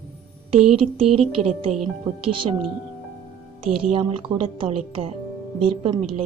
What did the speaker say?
தேடி தேடி கிடைத்த என் பொக்கிஷம் நீ, தெரியாமல் கூட தொலைக்க விருப்பமில்லை.